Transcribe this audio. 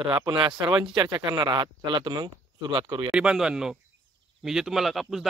तर आपण आज सर्वांची चर्चा करणार आहात. चला तर मग सुरुवात करूया. बांधवांनो, मी जे तुम्हाला कापूस